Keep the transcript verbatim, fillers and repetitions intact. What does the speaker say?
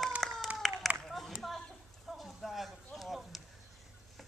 Ci dai, forte.